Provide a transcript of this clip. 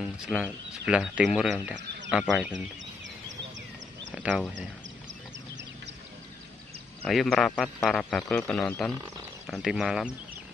Sebelah timur ya, apa itu? Nggak tahu saya. Ayo merapat para bakul penonton nanti malam.